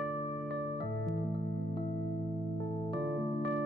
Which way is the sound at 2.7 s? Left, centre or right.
Left.